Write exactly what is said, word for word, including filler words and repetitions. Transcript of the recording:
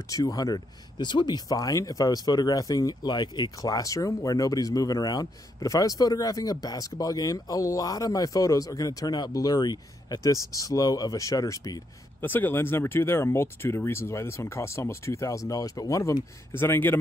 two hundred. This would be fine if I was photographing like a classroom where nobody's moving around, but if I was photographing a basketball game, a lot of my photos are gonna turn out blurry at this slow of a shutter speed. Let's look at lens number two. There are a multitude of reasons why this one costs almost two thousand dollars, but one of them is that I can get a